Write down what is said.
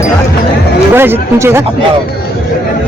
कोणाची? तुमची का?